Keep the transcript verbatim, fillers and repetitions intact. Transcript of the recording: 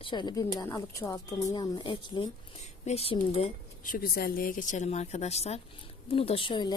Şöyle BİM'den alıp çoğalttığımın yanına ekleyeyim. Ve şimdi şu güzelliğe geçelim arkadaşlar. Bunu da şöyle.